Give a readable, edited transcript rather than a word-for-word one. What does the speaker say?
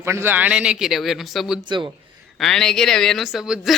પણ જો આણે નહીં કર્યું એનું સબૂત જુઓ, આણે કર્યું એનું સબૂત.